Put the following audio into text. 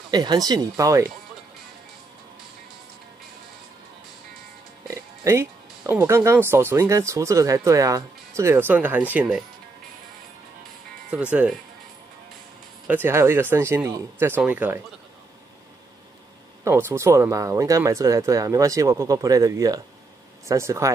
哎，韩信礼包哎，哎，我刚刚手厨应该除这个才对啊，这个有送一个韩信呢，是不是？而且还有一个身心礼，再送一个哎。那我除错了嘛？我应该买这个才对啊，没关系，我 Google Play 的余额30块。